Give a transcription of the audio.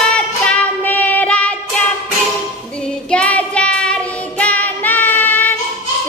Kamera ceking, tiga jari kanan.